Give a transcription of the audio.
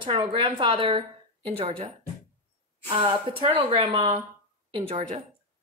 Maternal grandfather in Georgia. Paternal grandma in Georgia.